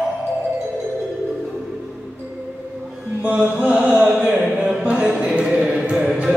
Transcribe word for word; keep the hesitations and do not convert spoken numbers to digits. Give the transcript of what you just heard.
Mahaganapate.